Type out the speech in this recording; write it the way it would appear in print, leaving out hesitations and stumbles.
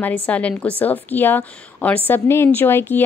हमारे सालन को सर्व किया और सबने एंजॉय किया।